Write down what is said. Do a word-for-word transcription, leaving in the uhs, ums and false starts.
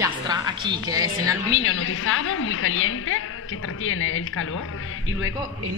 Piastra aquí, que es en aluminio anodizado, muy caliente, que retiene el calor, y luego en